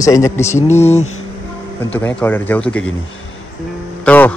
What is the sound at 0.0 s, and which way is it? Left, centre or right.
Speech, centre.